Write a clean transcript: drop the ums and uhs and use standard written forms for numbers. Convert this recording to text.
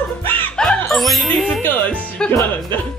我们一定是个人洗个人的。